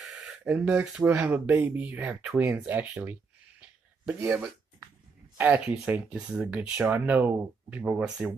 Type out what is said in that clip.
And Maxwell have a baby, have twins actually. But yeah, but I actually think this is a good show. I know people are going to say,